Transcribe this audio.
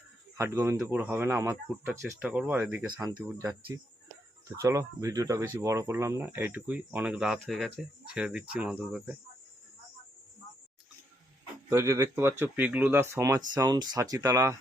হাটগোবিন্দপুর হবে না, আমাদপুরটা চেষ্টা করবো, আর এদিকে শান্তিপুর যাচ্ছি। তো চলো ভিডিওটা বেশি বড় করলাম না, এইটুকুই। অনেক রাত হয়ে গেছে, ছেড়ে দিচ্ছি মা দুর্গাকে। তো এই যে দেখতে পাচ্ছ পিগলুদা সমাজ সাউন্ড সাচিতারা